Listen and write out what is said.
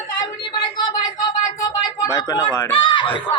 बायको बायको बायको बायको. बायकोना भाड्या.